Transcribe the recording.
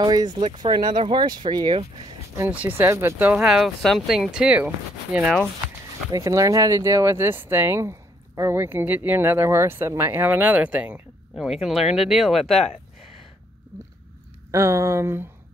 Always look for another horse for you. And she said, but they'll have something too, you know. We can learn how to deal with this thing, or we can get you another horse that might have another thing, and we can learn to deal with that.